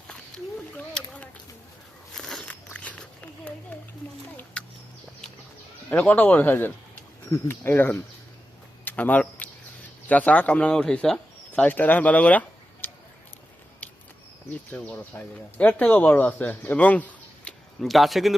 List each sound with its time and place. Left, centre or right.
0.9 s a sound: centre
2.1 s biting: centre
2.7 s a sound: centre
5.9 s speech: left
7.3 s speech: left; by 11.2 s centre
11.5 s speech: left
14.8 s speech: centre
17.7 s speech: centre